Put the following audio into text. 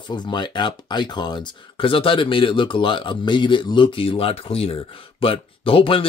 Of my app icons because I thought it made it look a lot cleaner. But the whole point of